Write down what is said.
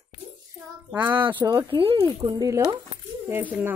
షోకి కుండీలో వేస్తున్నాం.